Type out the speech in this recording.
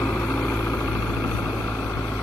(no speech)